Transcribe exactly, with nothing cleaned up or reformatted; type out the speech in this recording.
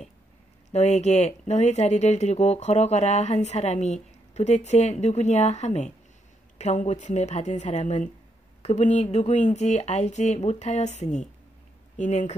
너에게 너의 자리를 들고 걸어가라 한 사람이 도대체 누구냐 하매 병 고침을 받은 사람은 그분이 누구인지 알지 못하였으니 이는 그.